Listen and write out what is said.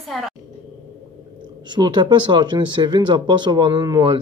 Sulutəpə sakini Sevinc Abbasovanın müalicəsi.